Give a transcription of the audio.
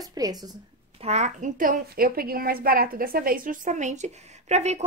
Preços, tá? Então, eu peguei o mais barato dessa vez justamente pra ver qual